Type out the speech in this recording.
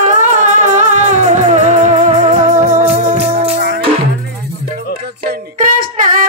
Krishna.